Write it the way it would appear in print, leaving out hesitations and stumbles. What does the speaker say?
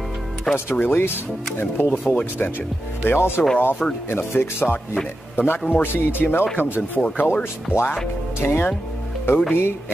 Press to release and pull to full extension. They also are offered in a fixed sock unit. The McLemore CETML comes in four colors: black, tan, OD,